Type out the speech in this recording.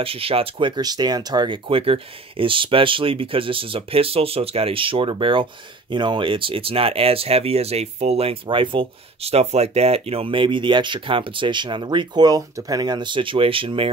Extra shots quicker, stay on target quicker, especially because this is a pistol, so it's got a shorter barrel. You know, it's not as heavy as a full-length rifle, stuff like that. You know, maybe the extra compensation on the recoil, depending on the situation, may